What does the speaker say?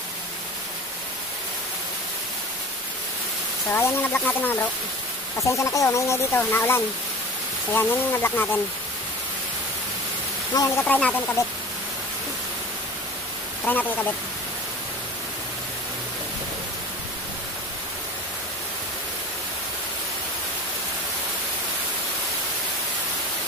So ayan yung na-block natin mga bro. Pasensya na kayo, maingay dito, naulan. So yan yung na-block natin. Ngayon, ita-try natin ikabit. Try natin ikabit.